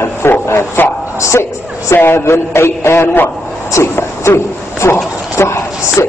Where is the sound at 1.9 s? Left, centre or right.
Left.